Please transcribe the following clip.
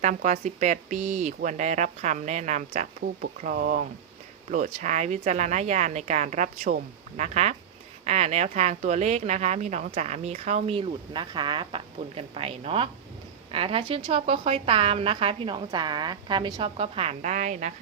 ต่ำกว่า 18 ปี ควรได้รับคำแนะนำจากผู้ปกครอง โปรดใช้วิจารณญาณในการรับชมนะคะ แนวทางตัวเลขนะคะ พี่น้องจ๋ามีเข้ามีหลุดนะคะ ปะปนกันไปเนาะ ถ้าชื่นชอบก็ค่อยตามนะคะ พี่น้องจ๋าถ้าไม่ชอบก็ผ่านได้นะคะ